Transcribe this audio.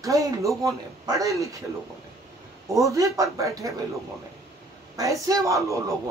कई लोगों ने, पढ़े लिखे लोगों ने, ओहदे पर बैठे हुए लोगों ने, पैसे वालों लोगों।